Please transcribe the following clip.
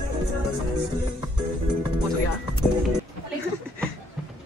What we are.